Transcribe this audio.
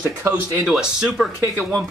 To coast into a super kick at one